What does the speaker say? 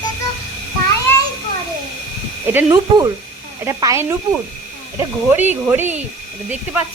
এটা নুপুর, এটা পায়ে নুপুর, এটা ঘড়ি, ঘড়ি, এটা দেখতে পাচ্ছ?